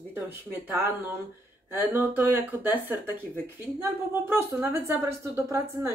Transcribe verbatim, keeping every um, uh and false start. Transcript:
Bitą śmietaną. No to jako deser taki wykwintny, albo po prostu nawet zabrać to do pracy na